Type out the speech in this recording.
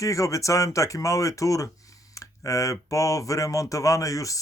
Obiecałem taki mały tour po wyremontowanej już.